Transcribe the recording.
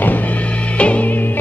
(no speech)